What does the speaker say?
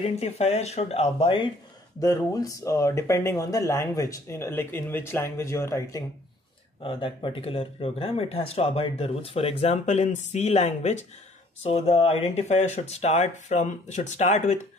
Identifier should abide the rules depending on the language, like in which language you are writing that particular program, it has to abide the rules. For example, in C language, so the identifier should start with